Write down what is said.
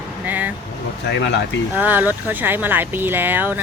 นะ รถใช้มาหลายปี เออรถเขาใช้มาหลายปีแล้วนะ